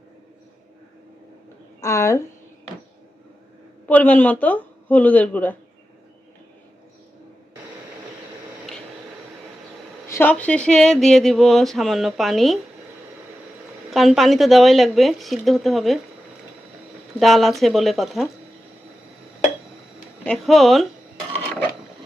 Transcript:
আর পরিমাণ মতো হলুদের গুঁড়া। সব শেষে দিয়ে দিব সামান্য পানি, কারণ পানি তো দেওয়াই লাগবে, সিদ্ধ হতে হবে, ডাল আছে বলে কথা। এখন।